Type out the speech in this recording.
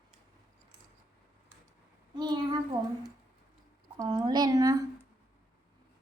นี่นะครับผม ของเล่นนะ